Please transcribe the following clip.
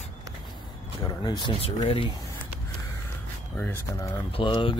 Got our new sensor ready. We're just gonna unplug.